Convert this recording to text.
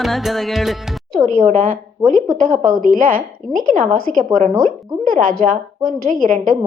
கதைகளு. ஸ்டோரியோட ஒலி புத்தக பகுதியில் இன்னைக்கு நான் வாசிக்க போகிற நூல் குண்டு ராஜா 1 2.